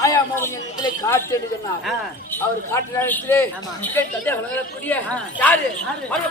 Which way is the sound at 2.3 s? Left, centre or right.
Centre.